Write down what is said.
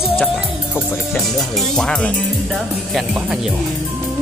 Chắc là không phải khen nữa vì quá là khen quá là nhiều.